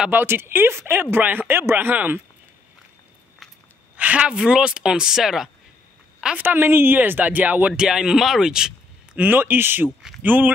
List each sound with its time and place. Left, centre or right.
0.1 s speech: right
1.2 s speech: right
3.9 s a sound: right
4.2 s speech: centre
6.3 s speech: right
7.0 s speech: right
7.7 s speech: centre
9.2 s speech: right